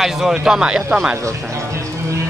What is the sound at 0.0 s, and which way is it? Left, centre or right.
Speech, centre.